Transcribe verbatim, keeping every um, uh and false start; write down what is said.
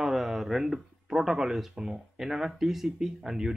ரெண்டு protocol use பண்ணுவோம். என்னென்னா டிசிபி அண்ட்.